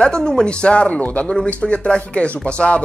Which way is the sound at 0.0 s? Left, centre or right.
Centre.